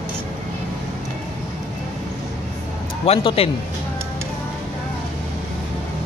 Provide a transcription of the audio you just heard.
1 to 10.